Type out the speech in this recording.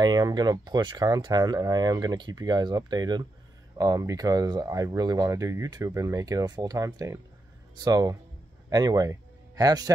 I am going to push content and I am going to keep you guys updated, because I really want to do YouTube and make it a full-time thing. So anyway,